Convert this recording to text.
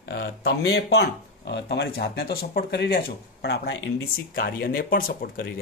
તમે પણ તમારી જાતને તો સપોર્ટ કરી રહ્યા છો, પણ આપણા એનડીસી કાર્યને પણ સપોર્ટ કરી રહ્યા.